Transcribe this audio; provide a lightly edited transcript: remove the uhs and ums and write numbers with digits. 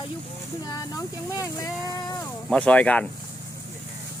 อยู่ น้องเจียงแม่งแล้ว มาซอยกัน